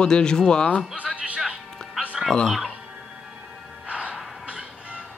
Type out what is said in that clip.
Poder de voar. Olha lá.